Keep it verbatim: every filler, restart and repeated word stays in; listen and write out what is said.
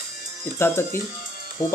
इतना तक ही। होप।